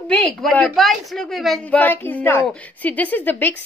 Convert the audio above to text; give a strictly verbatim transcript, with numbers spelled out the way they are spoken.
Big. When you buy, it's look big, but in But fact it's no. not. See, this is the big.